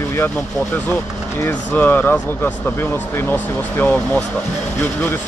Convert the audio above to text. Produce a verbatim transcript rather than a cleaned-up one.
U jednom potezu iz razloga stabilnosti i nosivosti ovog mosta. Ljudi su